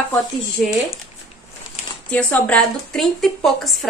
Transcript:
Pacote G. Tinha sobrado 30 e poucas